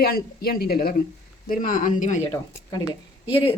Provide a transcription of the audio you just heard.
ഈ അണ്ടിണ്ടല്ലോ, അതാക്കണം, ഇതൊരു അണ്ടി മാതിരി കേട്ടോ, കണ്ടില്ലേ? ഈ ഒരു.